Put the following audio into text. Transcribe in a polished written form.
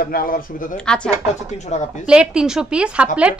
আপনি আলাদা সুবিধা দেয়। আচ্ছা। প্লেটটা হচ্ছে 300 টাকা piece. Plate 300 piece, half plate.